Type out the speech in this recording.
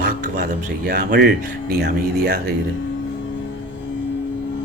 வாக்குவாதம் செய்யாமல் நீ அமைதியாக இரு.